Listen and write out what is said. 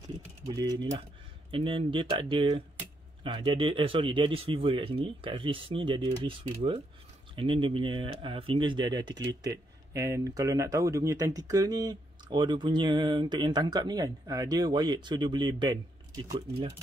Okay, boleh ni lah. And then dia tak ada, dia ada, eh sorry, dia ada swivel kat sini. Kat wrist ni dia ada wrist swivel. And then dia punya fingers dia ada articulated. And kalau nak tahu dia punya tentacle ni, or dia punya untuk yang tangkap ni kan, dia wired, so dia boleh bend ikut ni lah.